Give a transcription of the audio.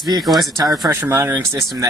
This vehicle has a tire pressure monitoring system that